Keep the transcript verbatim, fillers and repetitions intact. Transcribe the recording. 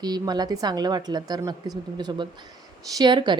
की मला ते चांगलं वाटलं तर नक्कीच मी तुमच्यासोबत शेअर करेन.